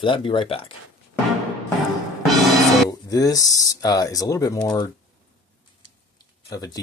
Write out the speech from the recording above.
For that and be right back. So this is a little bit more of a